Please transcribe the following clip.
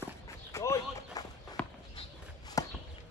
Rồi.